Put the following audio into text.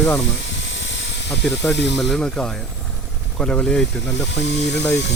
കാണുന്നത്. അത്തിരത്തെ അടിയുമ്മലാണ് കായ കൊല കൊലയായിട്ട് നല്ല ഭംഗിയിലുണ്ടായിരിക്കണം.